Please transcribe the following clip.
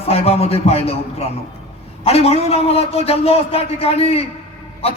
साहेबामध्ये पाहिलं हो मित्रांनो. आणि म्हणून आम्हाला तो जल्लोष त्या ठिकाणी.